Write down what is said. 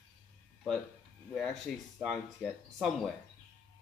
But we're actually starting to get somewhere.